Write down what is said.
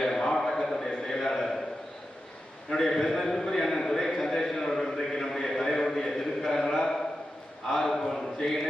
மாவட்ட கழகத்துடைய செயலாளர் என்னுடைய பெருமதிப்புக்குரிய அண்ணன் துரை சந்திரசேகரன் அவர்கள் இன்றைக்கு நம்முடைய தலைவருடைய திருக்கரங்களால் 6 பவுன் செயினை.